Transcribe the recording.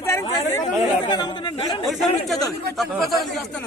తప్పు ప్రచారం చేస్తున్నారు.